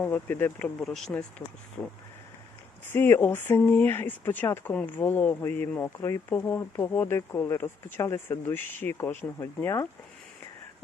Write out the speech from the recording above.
Мова піде про борошнисту росу. Цієї осені із початком вологої мокрої погоди, коли розпочалися дощі кожного дня,